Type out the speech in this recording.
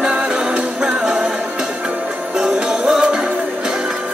Not around. Oh.